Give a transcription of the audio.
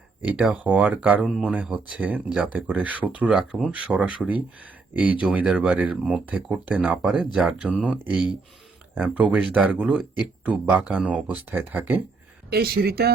এটা হওয়ার কারণ মনে হচ্ছে যাতে করে শত্রুর আক্রমণ সরাসরি এই জমিদার বাড়ির মধ্যে করতে না পারে, যার জন্য এই প্রবেশদ্বারগুলো একটু বাঁকানো অবস্থায় থাকে। এই সিঁড়িটা।